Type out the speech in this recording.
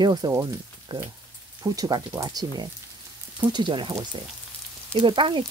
배워서 온 그 부추 가지고 아침에 부추전을 하고 있어요. 이걸 빵에.